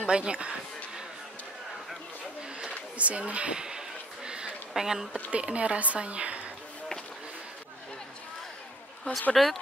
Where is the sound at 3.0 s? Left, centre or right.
Right.